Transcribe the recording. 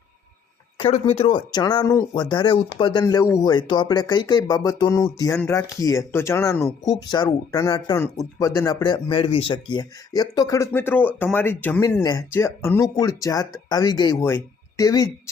ખેડૂત મિત્રો, ચણાનું વધારે ઉત્પાદન લેવું હોય તો આપણે કઈ કઈ બાબતોનું ધ્યાન રાખીએ તો ચણાનું ખૂબ સારું ટનાટન ઉત્પાદન આપણે મેળવી શકીએ? એક તો ખેડૂત મિત્રો, તમારી જમીનને જે અનુકૂળ જાત આવી ગઈ હોય તેવી જ.